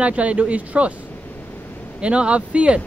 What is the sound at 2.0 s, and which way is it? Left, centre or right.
Speech, right.